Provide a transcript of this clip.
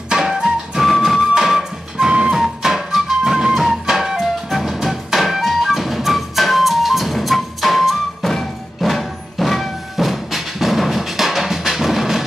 (no speech)